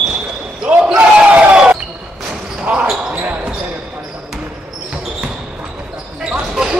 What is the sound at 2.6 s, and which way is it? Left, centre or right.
Basketball bounce, centre.